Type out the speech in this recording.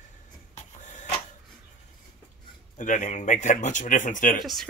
It doesn't even make that much of a difference, did it?